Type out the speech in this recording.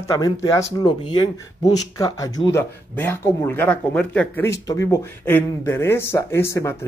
Hazlo bien, busca ayuda, ve a comulgar, a comerte a Cristo vivo, endereza ese matrimonio.